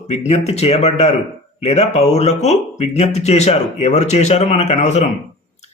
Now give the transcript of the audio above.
విజ్ఞప్తి చేయబడ్డారు లేదా పౌరులకు విజ్ఞప్తి చేశారు. ఎవరు చేశారో మనకు అనవసరం.